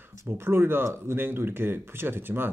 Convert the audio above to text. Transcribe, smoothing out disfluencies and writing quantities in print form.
뭐 플로리다 은행도 이렇게 표시가 됐지만.